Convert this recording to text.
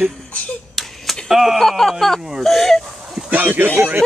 Oh, it didn't work. That was gonna break.